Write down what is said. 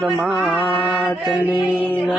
માતની.